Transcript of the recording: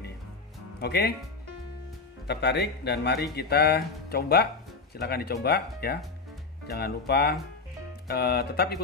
Oke, tertarik dan mari kita coba, silakan dicoba ya. Jangan lupa tetap ikuti.